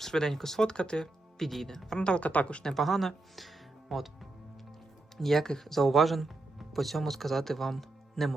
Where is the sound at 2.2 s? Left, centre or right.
Left.